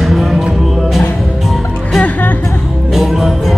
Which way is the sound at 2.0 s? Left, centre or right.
Left.